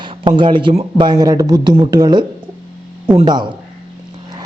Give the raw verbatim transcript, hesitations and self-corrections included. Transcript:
പങ്കാളിക്കും ഭയങ്കരമായിട്ട് ബുദ്ധിമുട്ടുകൾ ഉണ്ടാകും.